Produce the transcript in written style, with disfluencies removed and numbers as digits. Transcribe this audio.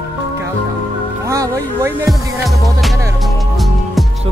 क्या बताऊँ। हाँ वही मेरे को दिख रहा था, बहुत अच्छा लग रहा था।